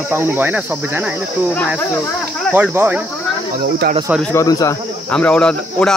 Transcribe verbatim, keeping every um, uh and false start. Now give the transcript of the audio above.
पाउनु भएन सबैजना होइन, त्योमा यसो फल्ट भयो होइन। अब उताबाट सर्भिस गर्नुहुन्छ हाम्रो वडा वडा।